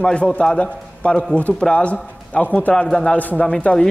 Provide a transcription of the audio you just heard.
Mais voltada para o curto prazo, ao contrário da análise fundamentalista.